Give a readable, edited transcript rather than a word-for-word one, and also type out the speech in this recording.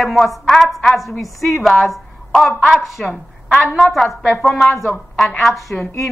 Must act as receivers of action and not as performers of an action.